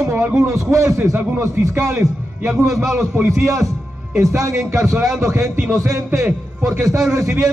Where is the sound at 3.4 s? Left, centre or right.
Right.